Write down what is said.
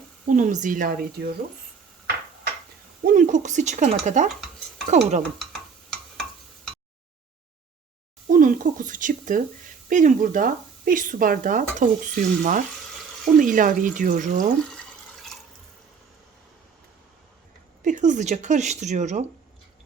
Unumuzu ilave ediyoruz. Unun kokusu çıkana kadar kavuralım. Unun kokusu çıktı. Benim burada 5 su bardağı tavuk suyum var. Onu ilave ediyorum. Ve hızlıca karıştırıyorum.